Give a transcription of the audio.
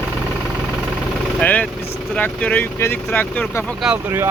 Evet, biz traktöre yükledik. Traktör kafa kaldırıyor.